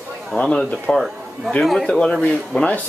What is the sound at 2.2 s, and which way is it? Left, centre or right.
Speech, left.